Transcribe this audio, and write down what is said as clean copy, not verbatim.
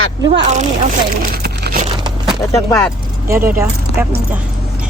หรือว่าเอานี่เอาใส่นี่ แล้วจักบาท เดี๋ยวเดี๋ยวเดี๋ยวแป๊บนึงจ้ะ